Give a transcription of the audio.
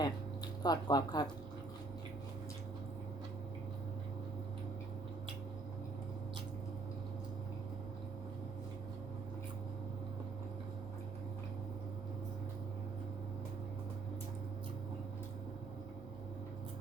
ทอดกรอบคัก